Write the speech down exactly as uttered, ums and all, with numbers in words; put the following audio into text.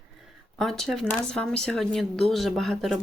Отже, в нас з вами сьогодні дуже багато роботи.